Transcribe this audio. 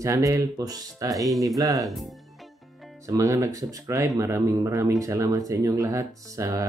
Channel, Pustaini Vlog. Sa mga nag-subscribe, maraming maraming salamat sa inyong lahat. Sa